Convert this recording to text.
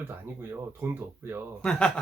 아니고요. 돈도 없고요.